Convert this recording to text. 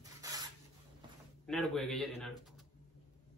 Hin argu eega jedhe hin argu.